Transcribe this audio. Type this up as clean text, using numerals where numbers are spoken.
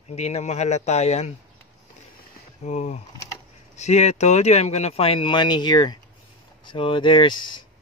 Hindi na mahalata yan. So, see, I told you I'm gonna find money here. So there's